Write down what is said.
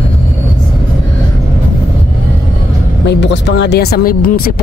May bukas pa nga diyan sa may.